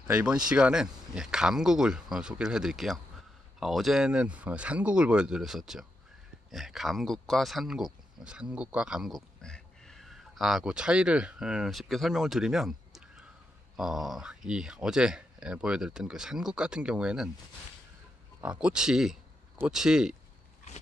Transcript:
이번 시간엔 감국을 소개를 해드릴게요. 어제는 산국을 보여드렸었죠. 감국과 산국, 산국과 감국. 그 차이를 쉽게 설명을 드리면, 이 어제 보여드렸던 그 산국 같은 경우에는 꽃이